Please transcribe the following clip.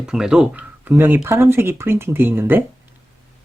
제품에도 분명히 파란색이 프린팅 돼 있는데.